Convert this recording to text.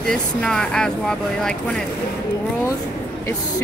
This not as wobbly. Like when it rolls, it's